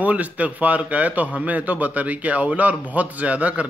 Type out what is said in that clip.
इस्तिग़फ़ार का है, तो हमें तो बतरीक़ औला और बहुत ज़्यादा करना।